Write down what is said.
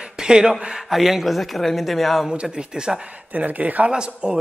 Pero habían cosas que realmente me daban mucha tristeza tener que dejarlas o